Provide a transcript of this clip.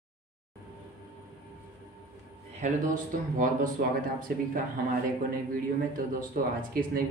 Hello दोस्तों, बहुत बहुत स्वागत है आप सभी का हमारे एक नई वीडियो में। तो दोस्तों आज की इस नई